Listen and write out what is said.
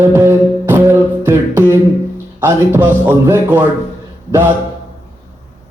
11, 12, 13, and it was on record that.